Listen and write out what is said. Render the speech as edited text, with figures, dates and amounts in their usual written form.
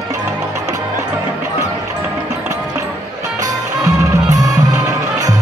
(no speech)